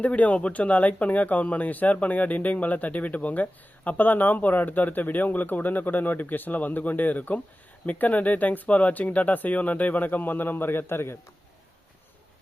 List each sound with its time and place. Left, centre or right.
0.0 s speech: left